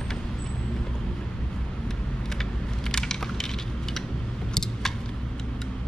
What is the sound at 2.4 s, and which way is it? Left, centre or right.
Crushing, centre.